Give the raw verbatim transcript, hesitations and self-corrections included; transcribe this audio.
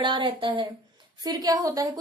रहता है। फिर क्या होता है?